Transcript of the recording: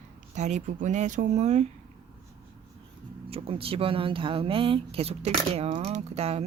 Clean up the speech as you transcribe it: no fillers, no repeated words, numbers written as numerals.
다리 부분에 솜을 조금 집어넣은 다음에 계속 뜰게요. 그 다음에.